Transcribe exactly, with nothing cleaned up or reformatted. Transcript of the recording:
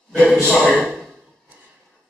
Dëkk bi soppi.